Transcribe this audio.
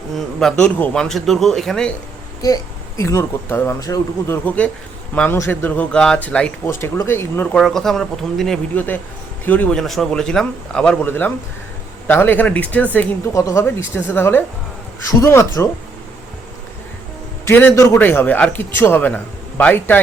বা দৈর্ঘ্য, মানুষের দৈর্ঘ্য এখানে কে ইগনোর করতে হবে। মানুষের ওইটুকু দৈর্ঘ্যকে, মানুষের দৈর্ঘ্য, গাছ, লাইট পোস্ট, এগুলোকে ইগনোর করার কথা আমরা প্রথম দিনের ভিডিওতে থিওরি বোঝানোর সময় বলেছিলাম, আবার বলে দিলাম। তাহলে এখানে ডিস্টেন্সে কিন্তু কত হবে? ডিস্টেন্সে তাহলে শুধুমাত্র ট্রেনের দৈর্ঘ্যটাই হবে, আর কিচ্ছু হবে না। By time.